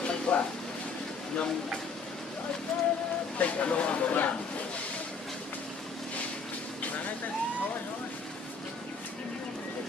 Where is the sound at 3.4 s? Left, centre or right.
Left.